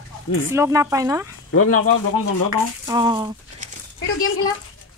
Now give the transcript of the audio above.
Log নাপায় না? Log নাপাওঁ, দোকান বন্ধ পাওঁ। অঁ। এইটো গেম খেলা।